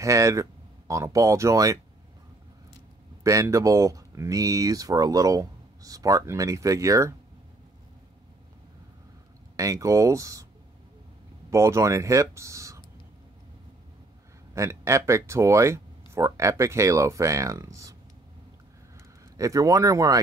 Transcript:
Head on a ball joint, bendable knees for a little Spartan minifigure, ankles, ball jointed hips, an epic toy for epic Halo fans. If you're wondering where I